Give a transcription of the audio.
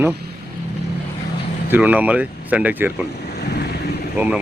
Tiruvannamalai సండేకి చేరుకుంటాం. ఓం నమో.